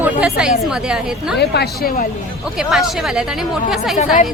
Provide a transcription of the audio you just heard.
मोठ्या साईज मध्ये आहेत ना? हे 500 वाले. ओके, 500 वाले आहेत आणि मोठ्या साईज आहेत.